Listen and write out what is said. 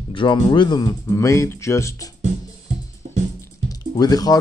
Drum rhythm made just with the hard